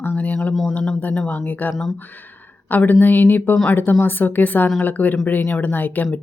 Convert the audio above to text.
അങ്ങനെ ഞങ്ങൾ 3 എണ്ണം തന്നെ വാങ്ങി. കാരണം അവിടുന്ന് ഇനിയിപ്പം അടുത്ത മാസമൊക്കെ സാധനങ്ങളൊക്കെ വരുമ്പോഴേ ഇനി അവിടെ നിന്ന് അയക്കാൻ പറ്റും.